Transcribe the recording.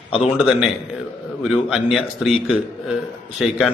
അതുകൊണ്ട് തന്നെ ഒരു അന്യ സ്ത്രീക്ക് ഷെയ്ക്കാൻ.